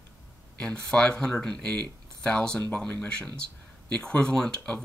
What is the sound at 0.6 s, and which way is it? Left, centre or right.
Speech, centre.